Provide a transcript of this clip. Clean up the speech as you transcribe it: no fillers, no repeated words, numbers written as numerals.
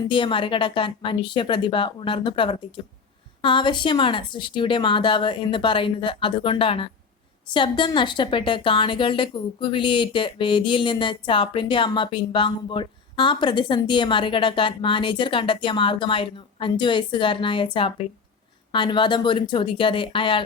മറികടക്കാൻ മനുഷ്യപ്രതിഭ ഉണർന്നു പ്രവർത്തിക്കും. ആവശ്യമാണ് സൃഷ്ടിയുടെ മാതാവ് എന്ന് പറയുന്നത് അതുകൊണ്ടാണ്. ശബ്ദം നഷ്ടപ്പെട്ട് കാണികളുടെ കൂക്കുവിളിയേറ്റ് വേദിയിൽ നിന്ന് ചാപ്ലിന്റെ അമ്മ പിൻവാങ്ങുമ്പോൾ ആ പ്രതിസന്ധിയെ മറികടക്കാൻ മാനേജർ കണ്ടെത്തിയ മാർഗമായിരുന്നു 5 വയസ്സുകാരനായ ചാപ്ലിൻ. അനുവാദം പോലും ചോദിക്കാതെ അയാൾ.